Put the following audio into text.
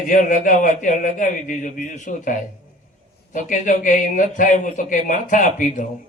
જ્યાં લગાવવા ત્યાં લગાવી દીજો, બીજું શું થાય? તો કેજો કે એ ન થાય એવું તો કે માથા આપી દઉં.